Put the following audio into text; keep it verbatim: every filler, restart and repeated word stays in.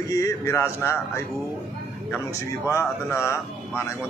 ꯃꯤꯔꯥꯖꯅ ꯑꯩꯕꯨ ꯌꯥꯝ ꯅꯨꯡꯁꯤꯕꯤꯕ ꯑꯗꯨꯅ ꯃꯥꯅ ꯑꯩꯉꯣꯟꯗ।